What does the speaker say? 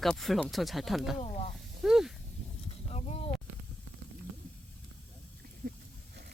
불 엄청 잘 탄다.